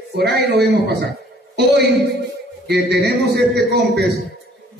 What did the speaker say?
Por ahí lo vemos pasar. Hoy que tenemos este CONPES,